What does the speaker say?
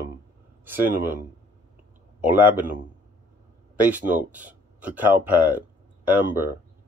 Cinnamon, olibanum. Base notes, cacao pad, amber,